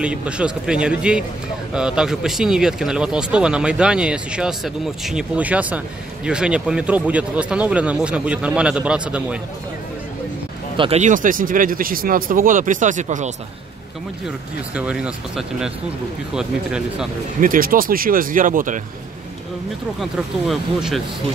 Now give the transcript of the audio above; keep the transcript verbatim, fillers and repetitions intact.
Большое скопление людей, также по синей ветке на Льва Толстого, на Майдане. Сейчас, я думаю, в течение получаса движение по метро будет восстановлено, можно будет нормально добраться домой. Так, одиннадцатое сентября две тысячи семнадцатого года. Представьтесь, пожалуйста. Командир Киевской аварийно-спасательной службы Пихова Дмитрий Александрович. Дмитрий, что случилось, где работали? В метро Контрактовая площадь.